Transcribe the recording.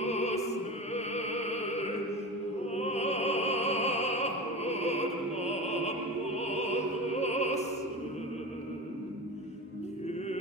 Say, I heard my mother say.